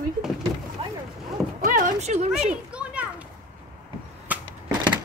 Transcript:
We can keep the fire. Oh yeah, let him shoot, let him shoot. Going down.